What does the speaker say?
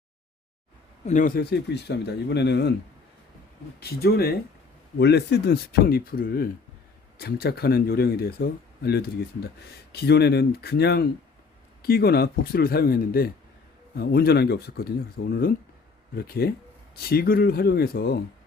안녕하세요. 세이프24입니다. 이번에는 기존에 원래 쓰던 수평 니플을 장착하는 요령에 대해서 알려드리겠습니다. 기존에는 그냥 끼거나 복스를 사용했는데 온전한 게 없었거든요. 그래서 오늘은 이렇게 지그를 활용해서